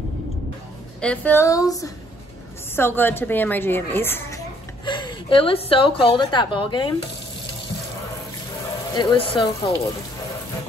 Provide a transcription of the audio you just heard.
It feels so good to be in my jammies. It was so cold at that ball game. It was so cold.